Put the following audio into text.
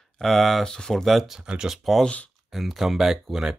So for that, I'll just pause and come back when I